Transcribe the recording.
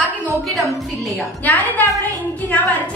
ബാക്കി നോക്കിയിട്ട് നമുക്ക് ഫില്ല് ചെയ്യാം. ഞാനിത് അവിടെ എനിക്ക് ഞാൻ വരച്ച